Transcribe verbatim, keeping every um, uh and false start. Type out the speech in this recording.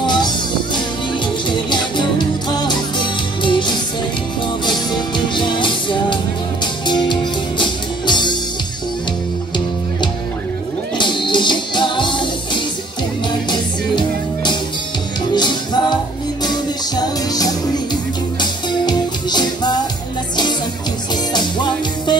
J'ai rien d'autre à offrir, mais je sais qu'en vrai c'est déjà ça. Que j'ai pas le physique des magazines, j'ai pas les mots de Charlie Chaplin, j'ai pas la science infuse, le savoir-faire.